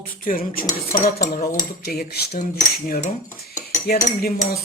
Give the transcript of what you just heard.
Tutuyorum çünkü salatalara oldukça yakıştığını düşünüyorum. Yarım limon.